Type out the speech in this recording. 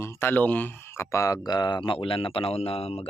Talong kapag maulan na panahon na mag.